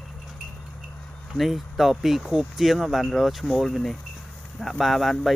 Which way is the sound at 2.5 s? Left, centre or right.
Centre.